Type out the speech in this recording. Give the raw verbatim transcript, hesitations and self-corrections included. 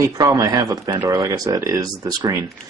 The problem I have with the Pandora, like I said, is the screen.